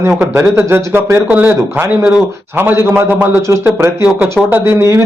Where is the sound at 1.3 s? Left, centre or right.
Right.